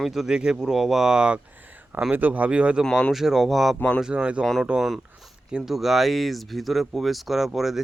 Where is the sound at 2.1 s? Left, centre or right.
Right.